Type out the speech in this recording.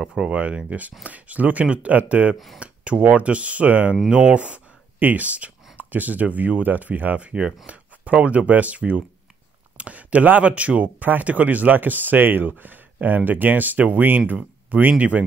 Providing this. It's looking at the toward the northeast. This is the view that we have here. Probably the best view. The Lavatube practically is like a sail, and against the wind even.